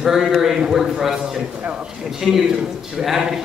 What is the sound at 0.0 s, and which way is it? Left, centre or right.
A man's voice, centre.